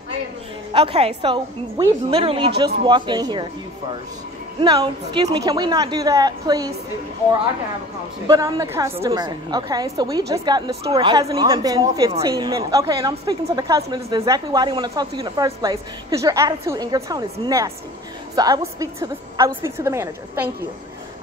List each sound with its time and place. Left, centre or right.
0.7 s a woman's voice: right
4.6 s a woman's voice: centre
8.3 s a woman's voice: centre